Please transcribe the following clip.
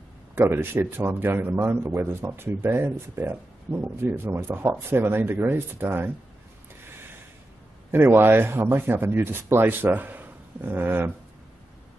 Got a bit of shed time going at the moment. The weather's not too bad. It's about, oh gee, it's almost a hot 17 degrees today. Anyway, I'm making up a new displacer.